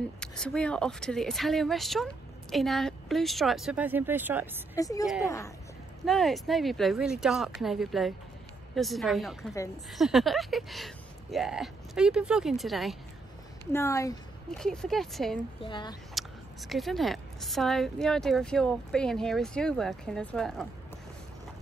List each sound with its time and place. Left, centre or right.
0.2 s speech: centre
4.7 s speech: centre
6.0 s speech: centre
13.7 s speech: centre
15.6 s speech: centre
16.2 s speech: centre